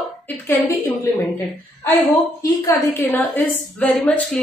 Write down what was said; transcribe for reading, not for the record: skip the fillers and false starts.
It can be implemented. I hope e-Khadi Kena is very much clear.